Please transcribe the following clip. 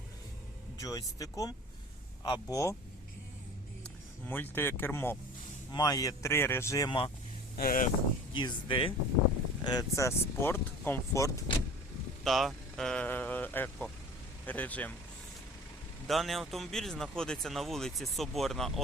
Джойстиком або мультикермо. Має три режими їзди. Це спорт, комфорт та еко режим. Даний автомобіль знаходиться на вулиці Соборна.